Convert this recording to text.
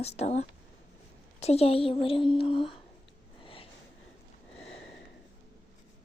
Стала. Це я її вирівняла.